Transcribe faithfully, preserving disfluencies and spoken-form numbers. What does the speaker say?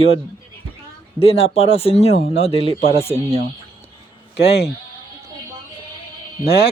Yun. Di na para sa inyo, no? Dili para sa inyo. Okay. Next.